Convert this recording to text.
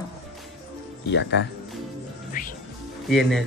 Y acá. Y en el